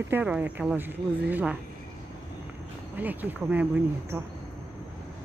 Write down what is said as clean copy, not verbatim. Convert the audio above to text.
Niterói, aquelas luzes lá. Olha aqui como é bonito, ó.